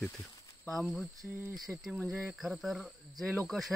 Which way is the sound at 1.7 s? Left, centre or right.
Right.